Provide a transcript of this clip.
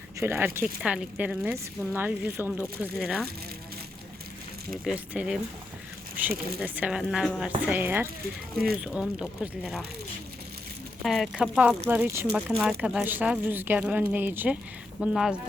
Şöyle erkek terliklerimiz. Bunlar 119 lira. Şöyle göstereyim. Bu şekilde sevenler varsa eğer 119 lira. Kapı altları için bakın arkadaşlar, rüzgar önleyici. Bunlar da.